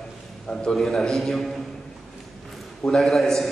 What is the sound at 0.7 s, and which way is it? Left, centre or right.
Speech, centre.